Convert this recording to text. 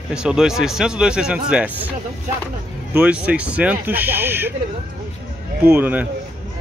Esse é o 2600 ou 2600S? 2600 puro, né?